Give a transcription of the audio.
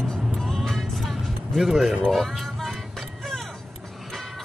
Midway Road.